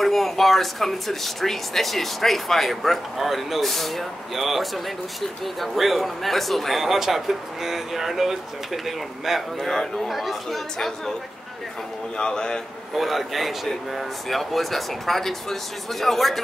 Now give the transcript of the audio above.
41 bars coming to the streets. That shit straight fire, bro. I already know. Oh, yeah. Yeah. West Orlando shit, big. Got For real. On the map. West Orlando. I'm trying to put, man, you already know it's trying to put niggas on the map, man. You already know my hood, Tesla. They come on y'all ass. Whole lot of gang shit, man. See, y'all boys got some projects for the streets. What y'all working